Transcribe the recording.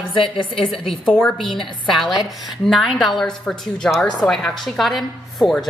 It. This is the 4-bean salad, $9 for 2 jars. So I actually got him 4 jars.